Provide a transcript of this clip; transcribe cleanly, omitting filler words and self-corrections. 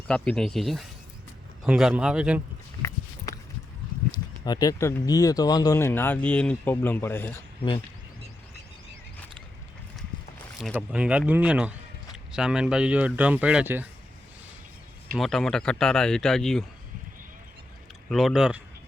કાપી નાખી છે. ભંગારમાં આવે છે ને. આ ટ્રેક્ટર દીએ તો વાંધો નહીં, ના દીએ એની પ્રોબ્લેમ પડે છે મેન. તો ભંગાર દુનિયાનો. સામેની બાજુ જો ડ્રમ પડ્યા છે મોટા મોટા, ખટારા, હિટાચી, લોડર.